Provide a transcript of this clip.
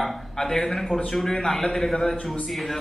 അദ്ദേഹത്തിന് കുറച്ചുകൂടി നല്ല തിരക്കഥ ചൂസ് ചെയ്ത്.